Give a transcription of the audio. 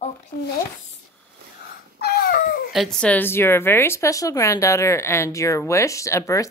Open this. It says, you're a very special granddaughter and your wish a birthday.